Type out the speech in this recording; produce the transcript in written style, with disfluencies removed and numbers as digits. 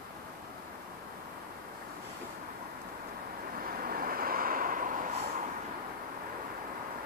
(no speech)